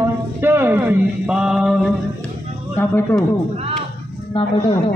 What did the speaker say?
13 foul. Number 2. Number 2.